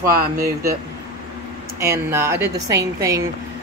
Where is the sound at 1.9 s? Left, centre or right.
Centre.